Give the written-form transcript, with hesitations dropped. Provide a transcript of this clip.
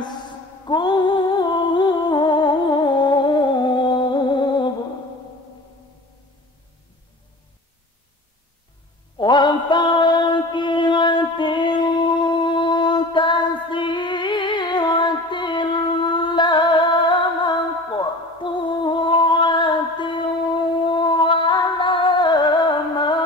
مسكوب. وفاكهة كثيرة لا مقطوعة ولا.